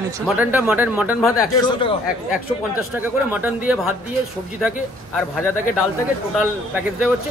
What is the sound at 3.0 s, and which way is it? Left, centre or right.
Speech, centre.